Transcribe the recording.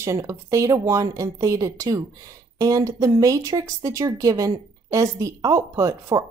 Of theta 1 and theta 2, and the matrix that you're given as the output for